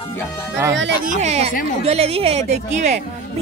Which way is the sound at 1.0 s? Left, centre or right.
Right.